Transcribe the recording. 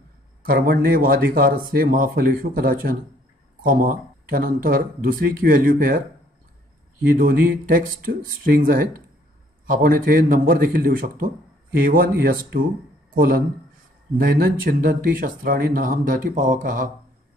कर्मण्येवाधिकारस्ते मा फलेषु कदाचन, कॉमा, त्यानंतर दुसरी की व्हॅल्यू पेअर. ही दोन्ही टेक्स्ट स्ट्रिंग्ज आहेत. आपण येथे नंबर देखील देऊ शकतो. A1 S2 colon नैनं छिंदंती शस्त्राणि नाहं दहति पावकः.